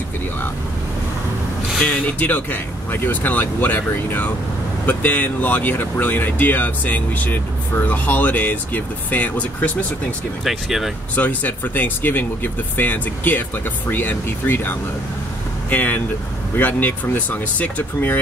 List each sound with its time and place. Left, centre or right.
1.8 s speech: centre
10.4 s speech: centre
11.1 s speech: left